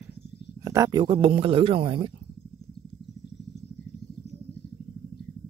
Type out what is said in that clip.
Nó táp vô cái bung cái lưỡi ra ngoài mất.